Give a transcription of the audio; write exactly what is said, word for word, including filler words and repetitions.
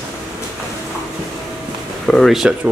For research.